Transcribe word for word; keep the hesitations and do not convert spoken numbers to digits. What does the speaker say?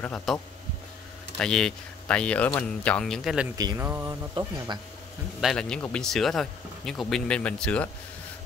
Rất là tốt. Tại vì tại vì ở mình chọn những cái linh kiện nó nó tốt nha bạn. Đây là những cục pin sữa thôi, những cục pin bên mình sửa.